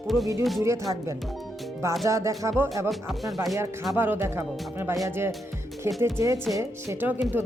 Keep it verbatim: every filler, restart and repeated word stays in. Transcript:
পুরো ভিডিও জুড়ে থাকবেন। বাজা দেখাবো এবং আপনার ভাইয়ার খাবারও দেখাবো। আপনার ভাইয়া যে খেতে চেয়েছে সেটাও কিন্তু।